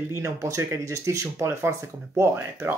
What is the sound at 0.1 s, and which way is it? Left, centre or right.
Speech, right.